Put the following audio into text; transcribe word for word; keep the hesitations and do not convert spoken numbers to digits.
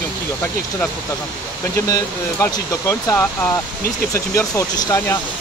K I O. Tak jeszcze raz powtarzam, będziemy walczyć do końca, a Miejskie Przedsiębiorstwo Oczyszczania